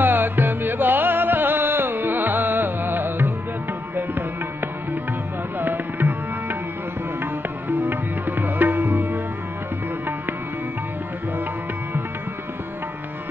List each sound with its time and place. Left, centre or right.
0.0 s music: right
5.6 s tabla: right
7.2 s music: right